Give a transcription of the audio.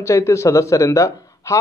ಪಂಚಾಯಿತಿ ಸದಸ್ಯರಿಂದ.